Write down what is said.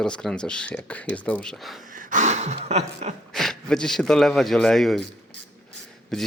Rozkręcasz, jak jest dobrze. Będzie się dolewać oleju i będzie.